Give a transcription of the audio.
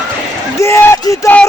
দিয়েছি তোর।